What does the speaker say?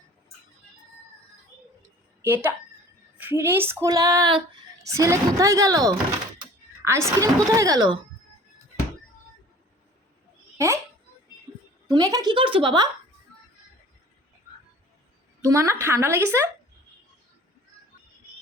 এটা ফ্রিজ খোলা, ছেলে কোথায় গেল? আইসক্রিম কোথায় গেল? হ্যাঁ, তুমি এখানে কি করছো বাবা? তোমার না ঠান্ডা লেগেছে?